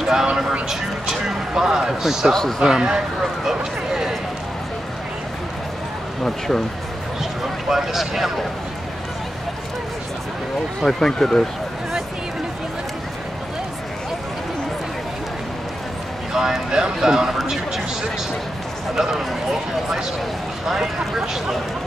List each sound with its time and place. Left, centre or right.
0.0 s a sound: centre
2.6 s speech: centre
3.4 s a sound: centre
6.2 s speech: centre
7.7 s speech: centre
10.9 s speech: centre
16.3 s speech: centre
18.9 s speech: centre